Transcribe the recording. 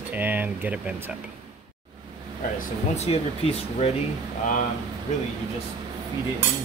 and get it bent up. Alright, so once you have your piece ready, really you just feed it in.